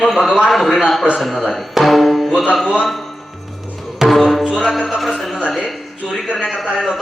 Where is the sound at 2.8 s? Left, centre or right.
Centre.